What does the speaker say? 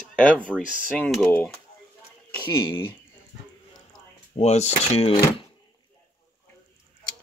Every single key was to